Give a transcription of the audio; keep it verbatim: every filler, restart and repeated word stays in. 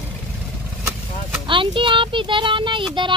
Aunty आप इधर आना, इधर।